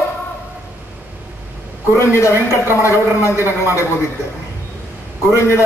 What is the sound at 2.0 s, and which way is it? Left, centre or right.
A man's voice, left.